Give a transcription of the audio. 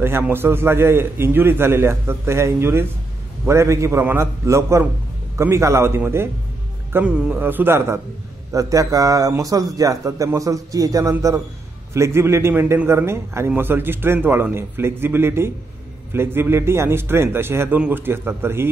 तर ह्या मसल्सला ज्या इंजुरीज झालेल्या असतात, तर ह्या इंजुरीज बऱ्यापैकी प्रमाणात लवकर कमी कालावधीमध्ये कमी सुधारतात. तर त्या मसल्स ज्या असतात, त्या मसल्सची याच्यानंतर फ्लेक्झिबिलिटी मेंटेन करणे आणि मसलची स्ट्रेंथ वाढवणे, फ्लेक्झिबिलिटी आणि स्ट्रेंथ अशा ह्या दोन गोष्टी असतात. तर ही.